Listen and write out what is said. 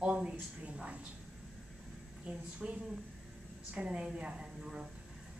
On the extreme right in Sweden, Scandinavia and Europe.